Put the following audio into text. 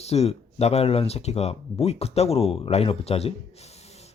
나가려는 새끼가 뭐 그따구로 라인업을 짜지?